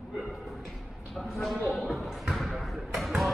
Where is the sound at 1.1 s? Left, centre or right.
Centre.